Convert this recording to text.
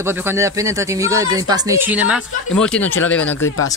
Proprio quando era appena entrato in vigore il Green Pass nei cinema e molti non ce l'avevano il Green Pass.